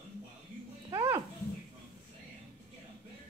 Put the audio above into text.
Oh.